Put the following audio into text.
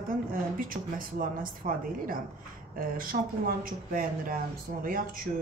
Bir çox məhsullarından istifadə edirəm. Şampunlarını çox bəyənirəm. Sonra yağ.